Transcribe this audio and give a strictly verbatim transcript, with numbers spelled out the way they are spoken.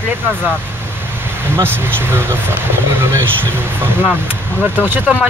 Лет назад. E Massimo ci è venuto a fare, lui non esce, non fa. No, он говорит, что там.